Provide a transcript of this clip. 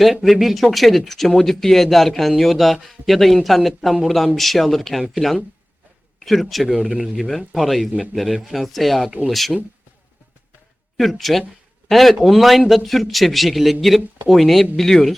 Ve birçok şey de Türkçe, modifiye ederken ya da internetten buradan bir şey alırken filan Türkçe, gördüğünüz gibi para hizmetleri filan, seyahat, ulaşım Türkçe. Yani evet, online'da Türkçe bir şekilde girip oynayabiliyoruz.